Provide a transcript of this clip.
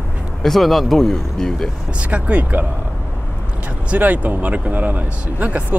え、それはどういう理由で？四角いからキャッチライトも丸くならないし、なんか少